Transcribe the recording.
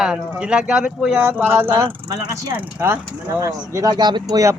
Ginagamit po yan para na Malakas yan. Ha? Malakas. Oo, ginagamit po yan.